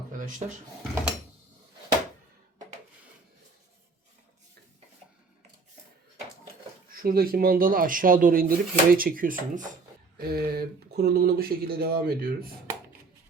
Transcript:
Arkadaşlar. Şuradaki mandalı aşağı doğru indirip buraya çekiyorsunuz. Kurulumunu bu şekilde devam ediyoruz.